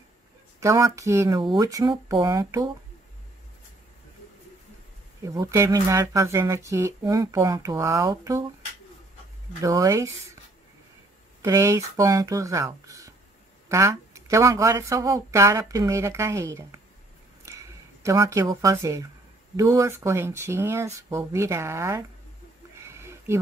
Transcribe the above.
Então, aqui no último ponto, eu vou terminar fazendo aqui um ponto alto, 2, 3 pontos altos, tá? Então, agora é só voltar à primeira carreira. Então, aqui eu vou fazer duas correntinhas, vou virar. E